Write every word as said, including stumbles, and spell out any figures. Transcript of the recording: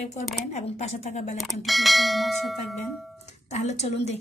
করবেন এবং পাশে থাকা বেল আইকনটি ক্লিক করে আমার সাথে থাকবেন। তাহলে চলুন দেখি।